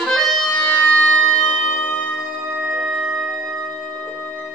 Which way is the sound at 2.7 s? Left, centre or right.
Centre.